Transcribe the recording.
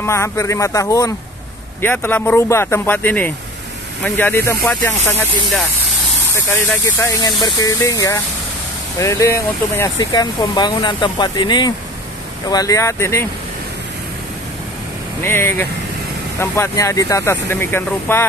Hampir 5 tahun dia telah merubah tempat ini menjadi tempat yang sangat indah. Sekali lagi saya ingin berkeliling ya, keliling untuk menyaksikan pembangunan tempat ini. Coba lihat ini. Ini tempatnya ditata sedemikian rupa.